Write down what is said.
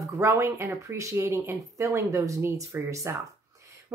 Growing and appreciating and filling those needs for yourself.